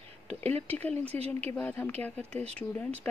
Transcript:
तो elliptical incision के बाद हम क्या करते हैं स्टूडेंट्स?